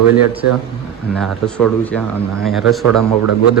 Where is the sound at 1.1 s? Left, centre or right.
Centre.